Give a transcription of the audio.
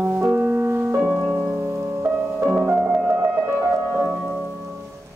(no speech)